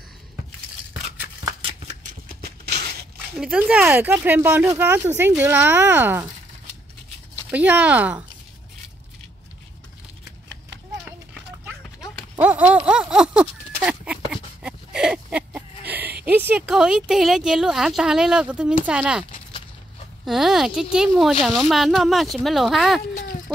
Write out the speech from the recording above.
Mình tưởng giờ có phim bon thôi có tụi sinh dữ lo. Bây giờ. Ô ô ô ô. Ít xe cầu ít tiền lên chơi luôn á ta lên lo của tụi mình xài nè. Chế mua rằng nó mà nó mà chỉ mới lộ ha.